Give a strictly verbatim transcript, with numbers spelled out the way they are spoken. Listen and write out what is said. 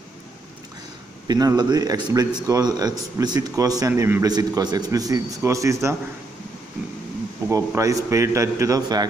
പിന്നെ ഉള്ളത് explicit cost explicit cost and implicit cost. Explicit cost is the price paid to the.